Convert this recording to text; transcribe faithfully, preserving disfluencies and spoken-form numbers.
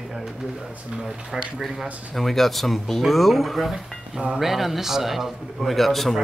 Uh, uh, some uh, diffraction grating glasses. And we got some blue. And red on this side. And we got some